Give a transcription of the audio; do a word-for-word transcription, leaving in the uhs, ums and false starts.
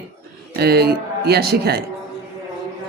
এই, ইয়া শিখায়।